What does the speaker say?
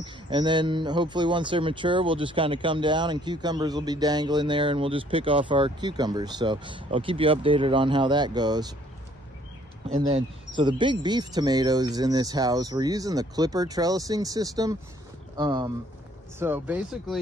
And then hopefully once they're mature, we'll just kind of come down and cucumbers will be dangling there and we'll just pick off our cucumbers. So I'll keep you updated on how that goes. And then, so the big beef tomatoes in this house, we're using the Clipper trellising system. So basically